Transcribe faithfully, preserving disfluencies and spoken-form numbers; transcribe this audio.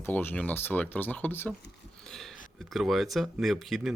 Положенні у нас селектор знаходиться. Відкривається необхідний.